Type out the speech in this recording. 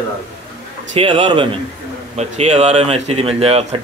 6,000 रुपये में, बस 6,000 रुपये में HTC मिल जाएगा।